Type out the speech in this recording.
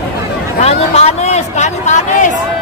Nyanyi Pak Anies, nyanyi Pak Anies.